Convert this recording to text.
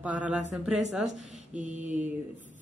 Para las empresas y.